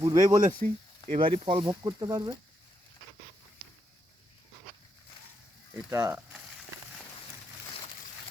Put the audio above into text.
পূর্বেই বলেছি, এবারই ফল ভোগ করতে পারবে। এটা।